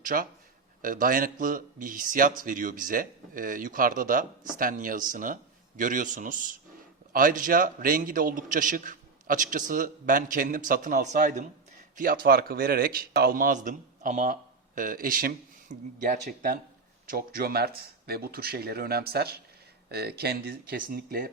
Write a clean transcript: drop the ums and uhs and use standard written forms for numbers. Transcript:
Dayanıklı bir hissiyat veriyor bize. Yukarıda da Stanley yazısını görüyorsunuz. Ayrıca rengi de oldukça şık. Açıkçası ben kendim satın alsaydım fiyat farkı vererek almazdım. Ama eşim gerçekten çok cömert ve bu tür şeyleri önemser. Kendi kesinlikle.